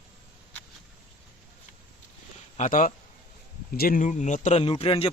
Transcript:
आता जे नत्र न्यूट्रिएंट जे.